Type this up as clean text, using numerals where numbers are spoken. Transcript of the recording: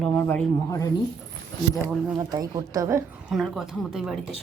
আমার বাড়ির মহারানী, উনি যা বলবে আমার তাই করতে হবে, ওনার কথা মতোই বাড়িতে।